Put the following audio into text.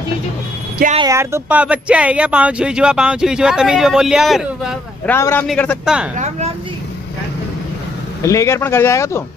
क्या यार तू बच्चा है क्या? पाँव छुई छुआ, पाँव छुई छुआ, तमीज में बोल लिया अगर। राम राम नहीं कर सकता? राम राम जी। लेकर अपन घर जाएगा तू?